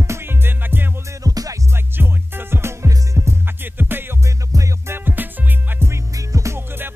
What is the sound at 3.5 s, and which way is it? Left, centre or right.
Music, right.